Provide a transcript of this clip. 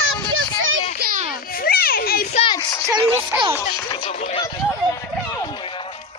Piosenka! Ej, patrz, tam jest kot.